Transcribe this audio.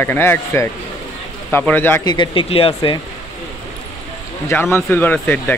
দেখেন এক এক। তারপরে যে আকিকের টিকলি আছে, জার্মান সিলভারের সেট।